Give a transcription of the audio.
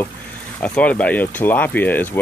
I thought about it, you know, tilapia is what